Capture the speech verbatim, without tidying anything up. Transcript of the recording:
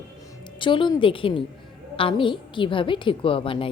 চলুন দেখে নিই আমি কিভাবে ঠেকুয়া বানাই।